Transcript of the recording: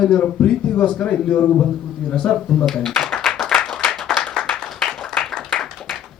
ಮೇಲಿರೋ ಪ್ರೀತಿಗೋಸ್ಕರ ಇಲ್ಲಿವರೆಗೂ ಬಂದು ಕೂತಿದ್ದೀರಾ ಸರ್, ತುಂಬ thanks.